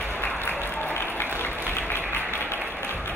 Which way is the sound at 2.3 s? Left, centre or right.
Left.